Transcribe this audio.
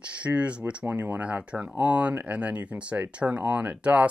Choose which one you want to have turn on, and then you can say turn on at dusk.